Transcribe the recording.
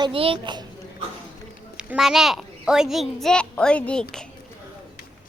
ওই দিক, মানে ওই দিক যে ওই দিক।